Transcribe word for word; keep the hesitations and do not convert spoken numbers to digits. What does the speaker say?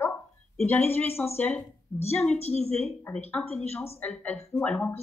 Eh bien, les huiles essentielles, bien utilisées, avec intelligence, elles, elles font, elles remplissent